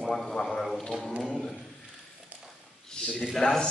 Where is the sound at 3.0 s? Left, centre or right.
Left.